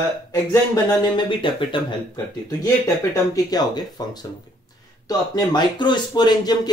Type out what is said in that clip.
Exine बनाने में भी टेपेटम हेल्प करती है। तो ये टेपेटम के क्या हो गए, फंक्शन हो गए। तो अपने माइक्रोस्पोरेंजियम के